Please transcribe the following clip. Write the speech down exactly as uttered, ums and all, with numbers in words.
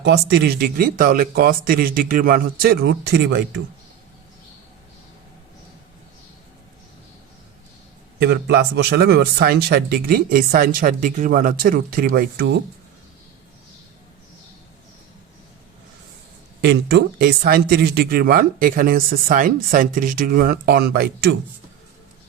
কস তিরিশ ডিগ্রি, তাহলে কস তিরিশ ডিগ্রির মান হচ্ছে root three by two. এবার প্লাস বসালাম। এবার সাইন ষাট ডিগ্রি, এই সাইন ষাট ডিগ্রির মান হচ্ছে root three by two into এই সাইন তিরিশ ডিগ্রির মান, এখানে হচ্ছে সাইন, সাইন তিরিশ ডিগ্রির মান one by two.